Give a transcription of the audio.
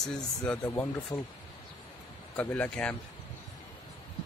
This is the wonderful Kabela camp.